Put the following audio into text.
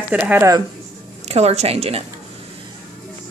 That it had a color change in it.